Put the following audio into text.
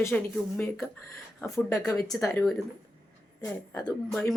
ശേഷം എനിക്ക് ഉമ്മയൊക്കെ ആ ഫുഡൊക്കെ വെച്ച് തരുമായിരുന്നു. അത് ഉമ്മായി.